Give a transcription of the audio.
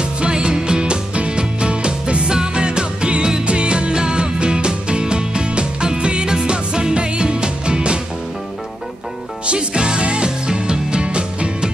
Flame, the summit of beauty and love, and Venus was her name. She's got it.